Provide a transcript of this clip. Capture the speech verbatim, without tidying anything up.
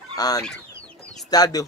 and start the